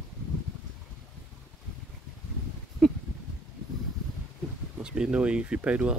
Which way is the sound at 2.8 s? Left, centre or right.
Centre.